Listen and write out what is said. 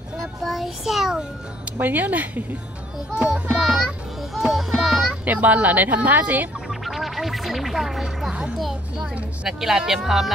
เราไปเที่ยว ไปเที่ยวไหน เตะบอล เตะบอลเหรอไหนทำท่าสิ นักกีฬาเตรียมพร้อม